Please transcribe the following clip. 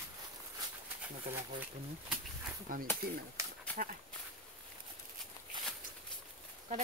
No te la voy a poner. A mí sí me la.